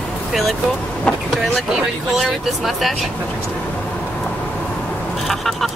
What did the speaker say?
Do I look cool? Do I look even cooler with this mustache?